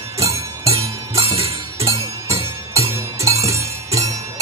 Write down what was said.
(no speech)